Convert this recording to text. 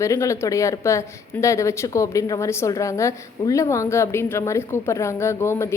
வெறுங்கலத்தோடையா இருப்ப, இந்த இதை வச்சுக்கோ அப்படின்ற மாதிரி சொல்கிறாங்க. உள்ளே வாங்க அப்படின்ற மாதிரி கூப்பிட்றாங்க கோமதி.